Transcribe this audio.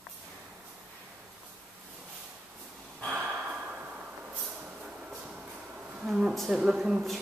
And that's it looking